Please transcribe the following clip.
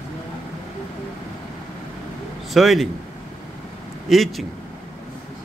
Swelling, itching.